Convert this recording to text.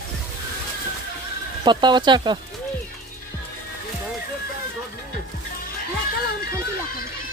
पत्ता बचा का। चल हम खंती।